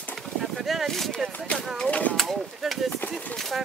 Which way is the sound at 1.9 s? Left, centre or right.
Left.